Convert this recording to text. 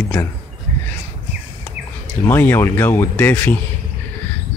جدا. المية والجو الدافي.